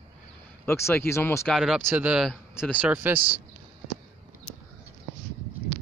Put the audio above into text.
Looks like he's almost got it up to the surface.